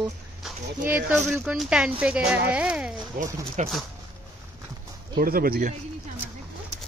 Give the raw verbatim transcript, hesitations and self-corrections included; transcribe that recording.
ये तो बिल्कुल टेन पे गया है। बहुत थोड़ा सा बच गया।